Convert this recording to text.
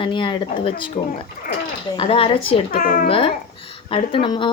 தனியாக எடுத்து வச்சுக்கோங்க. அதை அரைச்சி எடுத்துக்கோங்க. அடுத்து நம்ம